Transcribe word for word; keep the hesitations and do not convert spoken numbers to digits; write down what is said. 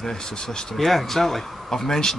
The rest is history. Yeah, exactly. I've mentioned.